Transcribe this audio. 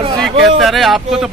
जी कहते रहे आपको तो।